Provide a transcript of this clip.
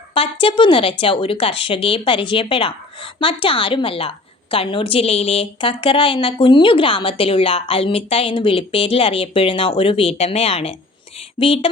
പച്ചപ്പ് നിറച്ച ഒരു കർഷകയെ പരിചയപ്പെടാം. മറ്റാരുമല്ല, കണ്ണൂർ ജില്ലയിലെ കക്കറ എന്ന കുഞ്ഞു ഗ്രാമത്തിലുള്ള അൽമിത്ത എന്ന് വിളിപ്പേരിൽ അറിയപ്പെടുന്ന ഒരു വീട്ടമ്മയാണ്.